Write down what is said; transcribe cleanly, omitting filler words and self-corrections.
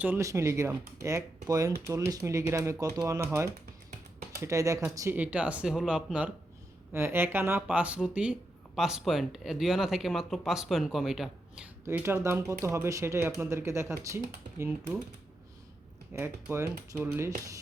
40 milligram, 1.40 মিলিগ্রামে কত আনা হয় সেটাই দেখাচ্ছি। এটা আছে হলো আপনার 1 আনা 5 রুতি 5 পয়েন্ট, 2 আনা থেকে মাত্র 5 পয়েন্ট কম এটা। তো এটার দাম কত হবে সেটাই আপনাদেরকে দেখাচ্ছি। ইন্টু 1.40।